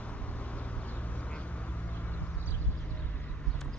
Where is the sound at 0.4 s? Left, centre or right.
Left.